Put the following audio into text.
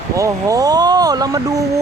โอ้โห เรามาดู